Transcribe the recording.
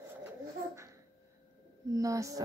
Nossa.